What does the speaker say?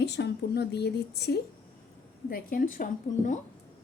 সম্পূর্ণ দিয়ে দিচ্ছি। দেখেন সম্পূর্ণ।